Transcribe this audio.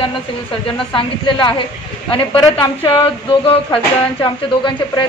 त्यांना सिव्हिल सर्जनना सांगितलेलं आहे आणि परत आमच्या दोघं खासदारांच्या, आमच्या दोघांचे प्रयत्न.